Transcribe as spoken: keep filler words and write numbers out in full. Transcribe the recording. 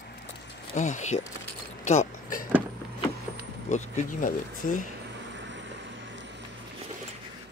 Ach jo, tak. Odklidíme věci.